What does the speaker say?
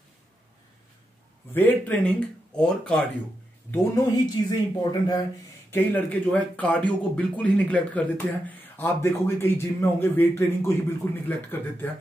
Weight training और cardio दोनों ही चीजें इंपॉर्टेंट है। कई लड़के जो है कार्डियो को बिल्कुल ही निग्लेक्ट कर देते हैं। आप देखोगे कई जिम में होंगे वेट ट्रेनिंग को ही बिल्कुल निग्लेक्ट कर देते हैं।